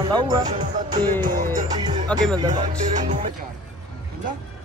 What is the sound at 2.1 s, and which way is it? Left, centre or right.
Speech, centre.